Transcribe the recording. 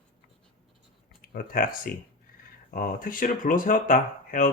A taxi. 택시를 불러 세웠다. Hailed.